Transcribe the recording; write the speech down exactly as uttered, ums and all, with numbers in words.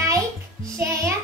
Like, share.